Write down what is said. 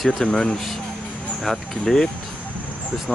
Mönch. Er hat gelebt bis